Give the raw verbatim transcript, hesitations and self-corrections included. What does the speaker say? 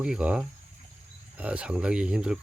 보기가 상당히 힘들.